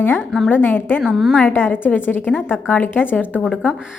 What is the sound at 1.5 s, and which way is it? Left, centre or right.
Speech, left.